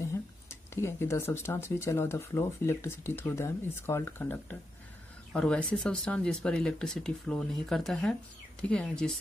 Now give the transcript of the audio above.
हैं, ठीक है, कि the substance which allow the flow of electricity through them is called conductor. और वैसे सब्सटेंस जिस पर इलेक्ट्रिसिटी फ्लो नहीं करता है, ठीक है, जिस।